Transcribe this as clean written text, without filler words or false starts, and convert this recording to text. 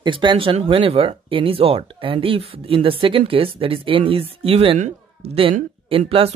expansion whenever n is odd, and if in the second case, that is n is even, then n plus